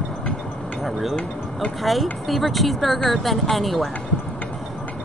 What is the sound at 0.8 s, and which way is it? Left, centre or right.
Speech, centre.